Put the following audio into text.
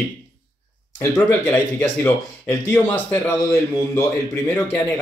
El propio Al-Khelaifi, que ha sido el tío más cerrado del mundo, el primero que ha negado